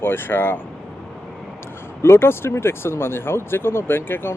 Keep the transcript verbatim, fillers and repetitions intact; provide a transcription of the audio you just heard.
পয়সা। Lotus remit exchange money house যে কোনো ব্যাংক অ্যাকাউন্ট।